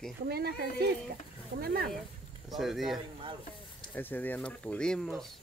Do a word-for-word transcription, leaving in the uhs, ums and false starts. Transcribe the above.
Come Ana Francisca, come mamá. Ese día, ese día no pudimos.